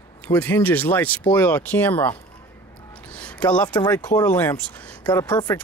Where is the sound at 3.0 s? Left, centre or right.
Centre.